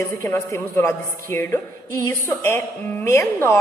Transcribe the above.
Que nós temos do lado esquerdo, e isso é menor.